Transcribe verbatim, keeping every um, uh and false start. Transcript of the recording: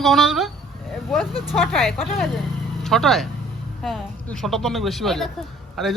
কখন আসবে? বলছে তো ছটায়। কটা বাজে? ছটায়? হ্যাঁ। ছটা তো অনেক বেশি বাজে। আর এই।